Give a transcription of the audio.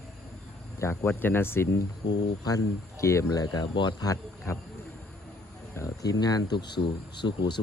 จากวัจนศิลป์ผู้พันเกมและก็บอดพัดครับ ทีมงานทุกสู่สู่ขู่สุ